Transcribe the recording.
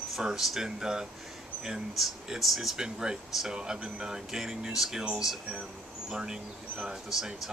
First, and it's been great. So I've been gaining new skills and learning at the same time.